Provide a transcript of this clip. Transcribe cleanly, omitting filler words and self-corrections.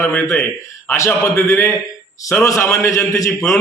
मिळतंय. अशा पद्धतीने सर्वसामान्य जनतेची पिळवणूक.